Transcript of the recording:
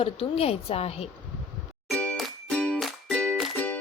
परतून घ्यायचं आहे.